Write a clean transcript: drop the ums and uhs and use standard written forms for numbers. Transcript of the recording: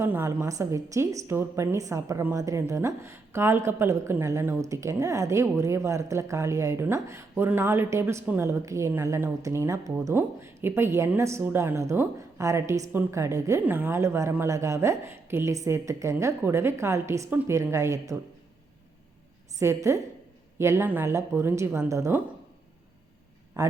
4 மாதம் வச்சு ஸ்டோர் பண்ணி சாப்பிட்ற மாதிரி இருந்ததுன்னா 1/4 கப் அளவுக்கு நல்லெண்ணெய் ஊற்றிக்கங்க. அதே ஒரே வாரத்தில் காலி ஆகிடும்னா ஒரு 4 டேபிள் ஸ்பூன் அளவுக்கு நல்லெண்ணெய் ஊற்றுனீங்கன்னா போதும். இப்போ எண்ணெய் சூடானதும் அரை டீஸ்பூன் கடுகு, 4 வரமிளகாவை கிள்ளி சேர்த்துக்கங்க. கூடவே 1/4 டீஸ்பூன் பெருங்காயத்தூள் சேர்த்து எல்லாம் நல்லா பொரிஞ்சு வந்ததும்.